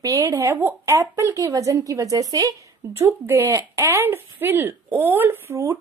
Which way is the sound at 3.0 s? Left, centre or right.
Right.